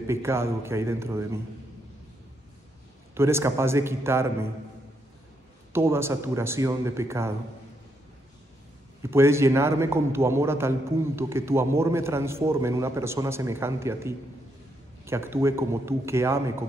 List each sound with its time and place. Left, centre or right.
0.0 s a man's voice: centre
3.2 s a man's voice: centre
5.7 s a man's voice: centre
9.0 s a man's voice: centre